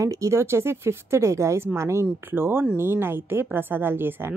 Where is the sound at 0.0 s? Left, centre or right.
Right.